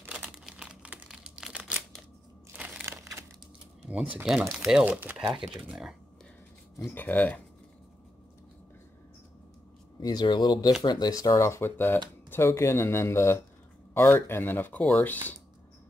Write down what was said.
Once again, I fail with the packaging there. Okay. These are a little different. They start off with that token and then the art, and then of course,